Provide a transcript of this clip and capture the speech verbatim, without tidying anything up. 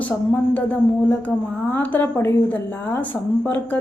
ಸಂಬಂಧದ ಮೂಲಕ ಮಾತ್ರ ಪಡೆಯುವುದಲ್ಲ, ಸಂಪರ್ಕ.